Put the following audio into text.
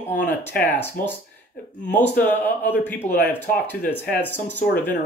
On a task. Most other people that I have talked to that's had some sort of interaction.